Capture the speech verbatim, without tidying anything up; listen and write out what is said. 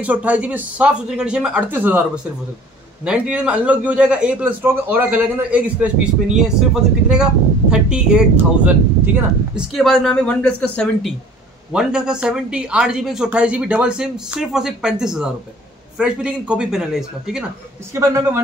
एक सौ अट्ठाईस जीबी साफ सुथरी कंडीशन में अड़तीस हजार रुपये सिर्फ और सिर्फ। नाइनटी डेज में अनलॉक भी हो जाएगा, ए प्लस स्टॉक और कलर के अंदर एक स्क्रैच पीस पे नहीं है, सिर्फ और सिर्फ कितने का, thirty eight thousand, ठीक है ना। इसके बाद में हमें वन प्लस का seventy, one plus का सेवेंटी आठ जीबी एक सौ अट्ठाईस GB double SIM सिर्फ और सिर्फ पैंतीस हजार रुपये, फ्रेश भी लेकिन कॉपी पैनल है इसका, ठीक है ना। इसके बाद में।